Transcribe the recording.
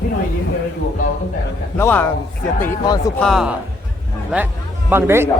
ระหว่างเสียตีพรสุภา และบังเดะ